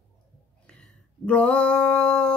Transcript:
Glória.